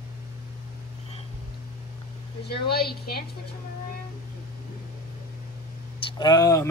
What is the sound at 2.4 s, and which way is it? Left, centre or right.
Speech, left.